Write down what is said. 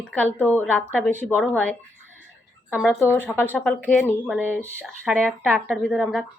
শীতকাল তো রাতটা বেশি বড় হয়, আমরা তো সকাল সকাল খেয়ে নিই, মানে 8:30 8টার ভিতরে আমরা।